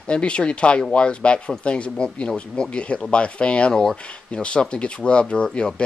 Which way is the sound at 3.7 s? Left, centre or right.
Centre.